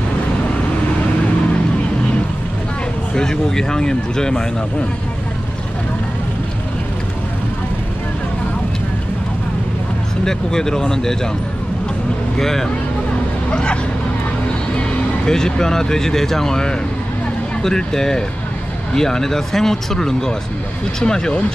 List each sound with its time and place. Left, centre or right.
3.2 s speech: centre
10.2 s speech: centre
12.4 s speech: centre
13.5 s speech: left
14.8 s speech: centre